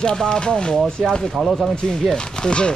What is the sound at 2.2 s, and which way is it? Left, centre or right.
Speech, left.